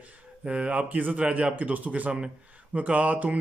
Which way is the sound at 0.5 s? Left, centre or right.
Right.